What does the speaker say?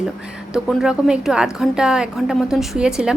তো কোনো রকমে একটু আধ ঘন্টা 1 ঘন্টা মতন শুয়েছিলাম।